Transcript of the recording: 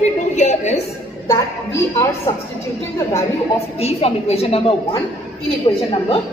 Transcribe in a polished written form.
We do here is that we are substituting the value of t from equation number 1 in equation number